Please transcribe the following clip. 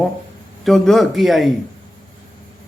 Tondó KIA.